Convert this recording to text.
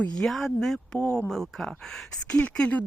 Я не помилка. Скільки людей.